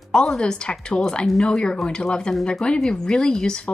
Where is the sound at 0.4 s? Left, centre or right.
Centre.